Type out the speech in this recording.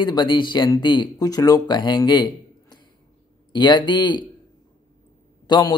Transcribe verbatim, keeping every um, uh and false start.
वदिष्यन्ति, कुछ लोग कहेंगे, यदि त्वम।